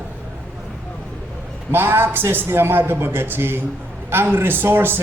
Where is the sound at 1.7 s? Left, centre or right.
Right.